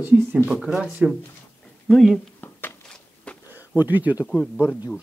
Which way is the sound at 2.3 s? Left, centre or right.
Left.